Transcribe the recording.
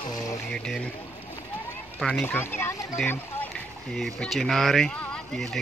और ये डैम, पानी का डैम, ये बच्चे नहा रहे हैं। ये।